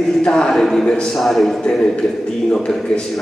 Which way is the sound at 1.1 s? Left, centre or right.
Centre.